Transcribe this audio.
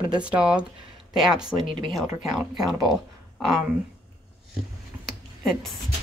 To this dog, they absolutely need to be held accountable. It's